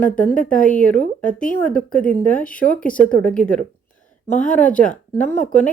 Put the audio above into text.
ತಂದೆ ತಾಯಿಯರು ಅತೀವ ದುಃಖದಿಂದ ಶೋಕಿಸತೊಡಗಿದರು. ಮಹಾರಾಜ, ನಮ್ಮ ಕೊನೆ.